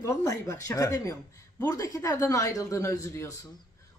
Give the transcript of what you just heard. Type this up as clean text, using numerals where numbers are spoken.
Vallahi bak şaka demiyorum. Buradakilerden ayrıldığını üzülüyorsun.